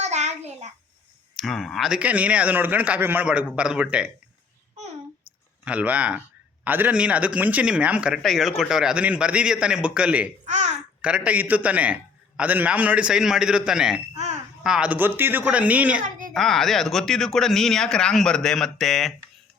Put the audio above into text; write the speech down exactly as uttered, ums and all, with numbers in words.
ಆಗ್ಲಿಲ್ಲ. ಹಾಂ, ಅದಕ್ಕೆ ನೀನೇ ಅದು ನೋಡ್ಕೊಂಡು ಕಾಪಿ ಮಾಡಿ ಬಡ್ ಬರೆದ್ಬಿಟ್ಟೆ. ಹ್ಮ್. ಅಲ್ವಾ? ಆದರೆ ನೀನು ಅದಕ್ಕೆ ಮುಂಚೆ ನಿಮ್ಮ ಮ್ಯಾಮ್ ಕರೆಕ್ಟಾಗಿ ಹೇಳ್ಕೊಟ್ಟವ್ರೆ. ಅದು ನೀನು ಬರ್ದಿದ್ಯಾ ತಾನೇ ಬುಕ್ಕಲ್ಲಿ? ಹಾ. ಕರೆಕ್ಟಾಗಿ ಇತ್ತು ತಾನೇ? ಅದನ್ನು ಮ್ಯಾಮ್ ನೋಡಿ ಸೈನ್ ಮಾಡಿದ್ರು ತಾನೇ? ಹಾ. ಹಾಂ, ಅದು ಗೊತ್ತಿದ್ದು ಕೂಡ ನೀನು, ಹಾಂ, ಅದೇ, ಅದು ಗೊತ್ತಿದ್ದು ಕೂಡ ನೀನು ಯಾಕೆ ರಾಂಗ್ ಬರ್ದೆ ಮತ್ತೆ?